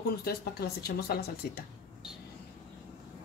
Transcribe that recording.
Con ustedes para que las echemos a la salsita.